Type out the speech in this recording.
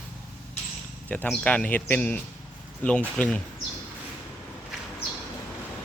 จะทำการเฮ็ดเป็น โรงกลึง